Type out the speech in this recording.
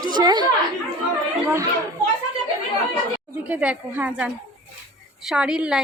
ওদিকে দেখো, হ্যাঁ যান, শাড়ির লাইন।